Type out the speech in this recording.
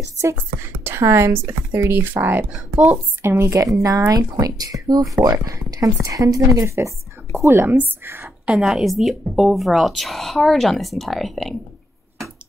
6 times 35 volts, and we get 9.24 times 10 to the negative 5 coulombs, and that is the overall charge on this entire thing.